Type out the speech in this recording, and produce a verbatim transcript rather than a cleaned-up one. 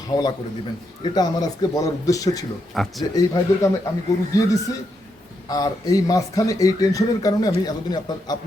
হাওলা করে দিবেন। এটা আমার আজকে বলার উদ্দেশ্য ছিল আচ্ছা। যে এই ভাইদেরকে আমি আমি গরু দিয়ে দিছি, আর এই মাঝখানে এই টেনশনের কারণে আমি এতদিন আপনার।